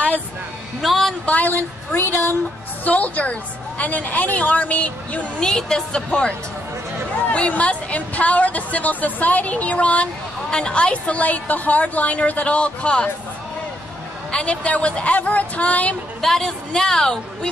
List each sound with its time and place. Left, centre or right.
0.7 s a woman's voice: centre
1.2 s a woman's voice: left
2.8 s a woman's voice: left
5.4 s a woman's voice: centre
14.3 s a woman's voice: centre
16.2 s a woman's voice: centre